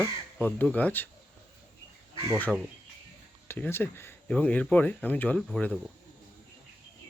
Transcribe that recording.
পদ্ম গাছ বসাবো, ঠিক আছে? এবং এরপরে আমি জল ভরে দেবো।